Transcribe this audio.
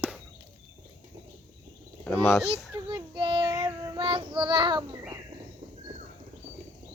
মাছ। মাছ ধরা।